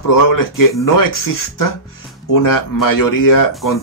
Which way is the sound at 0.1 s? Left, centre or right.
Left.